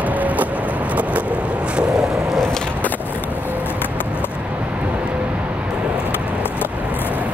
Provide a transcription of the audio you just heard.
(no speech)